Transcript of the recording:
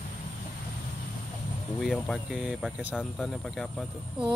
Kue yang pakai santan, yang pakai apa tuh?